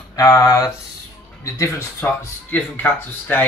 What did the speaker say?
That's the different cuts of steak.